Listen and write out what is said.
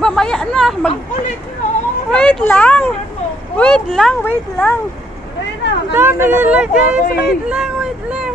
Mamaya na. Kulit mo. Wait lang. Wait lang, wait lang. Ang dami nila, guys. Wait lang, wait lang.